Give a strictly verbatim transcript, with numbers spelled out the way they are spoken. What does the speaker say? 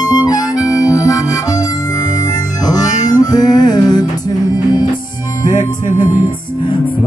Oh, big tits, big tits.